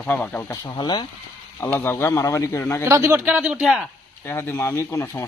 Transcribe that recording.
পাবা কালকে সকালে। আল্লাহ যাওগা, মারামারি করে না। কেটা দিব, কেটা দিব টিয়া? টেহা দিব আমি, কোনো সমস্যা।